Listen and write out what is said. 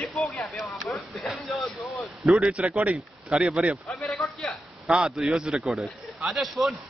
Dude, it's recording. Hurry up, hurry up. मैं record किया। हाँ, तो yours is recorded. Adarsh phone.